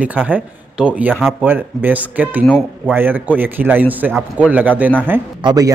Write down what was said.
लिखा है, तो यहाँ पर बेस के तीनों वायर को एक ही लाइन से आपको लगा देना है। अब।